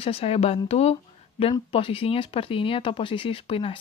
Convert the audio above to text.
Bisa saya bantu dan posisinya seperti ini atau posisi supinasi.